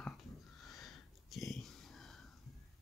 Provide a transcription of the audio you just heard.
Okay.